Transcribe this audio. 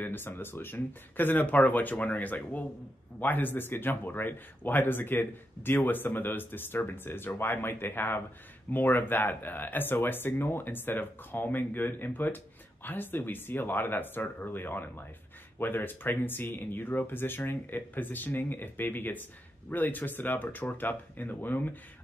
Into some of the solution, because I know part of what you're wondering is like, well, why does this get jumbled, right? Why does a kid deal with some of those disturbances, or why might they have more of that SOS signal instead of calming good input? Honestly, we see a lot of that start early on in life, whether it's pregnancy in utero positioning, if baby gets really twisted up or torqued up in the womb.